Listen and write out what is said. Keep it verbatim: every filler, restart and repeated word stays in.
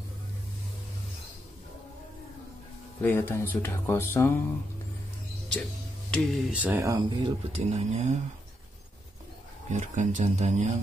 Kelihatannya sudah kosong, jadi saya ambil betinanya, biarkan jantannya.